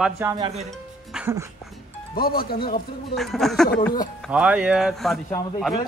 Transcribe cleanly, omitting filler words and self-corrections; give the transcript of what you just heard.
Padişahım yardım edin. Baba kendini kaptırık bu da padişah rolüne. Hayır, padişahımıza ihtiyaç.